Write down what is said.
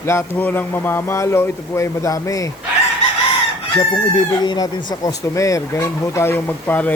Lahat ho ng mamamalo, ito po ay madami. Siya pong ibibigay natin sa customer. Ganun ho tayong magpare.